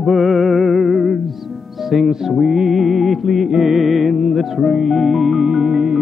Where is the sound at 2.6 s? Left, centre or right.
Centre.